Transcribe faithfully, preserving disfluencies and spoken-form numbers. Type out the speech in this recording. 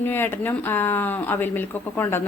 ഏട്ടനും അവിൽ മിൽക്കൊക്കെ കൊണ്ടുവന്നു.